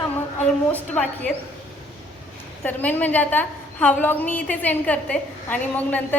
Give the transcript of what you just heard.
कामं ऑलमोस्ट बाकी आहेत. तर मेन म्हणजे आता हा व्लॉग मी इथेच एंड करते आणि मग नंतर.